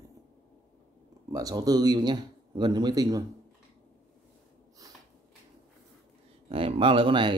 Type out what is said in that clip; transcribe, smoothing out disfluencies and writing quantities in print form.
Bản 64 GB nhé, gần như mới tinh luôn. Đấy, bao lấy con này.